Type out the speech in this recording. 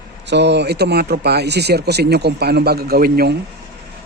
So ito mga tropa, isi-share ko sa inyo kung paano ba gagawin yung